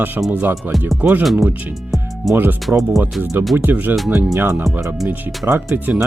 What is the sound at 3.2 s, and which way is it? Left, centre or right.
Speech, right.